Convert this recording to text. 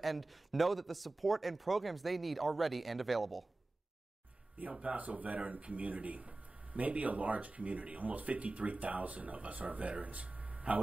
And know that the support and programs they need are ready and available. The El Paso veteran community may be a large community, almost 53,000 of us are veterans.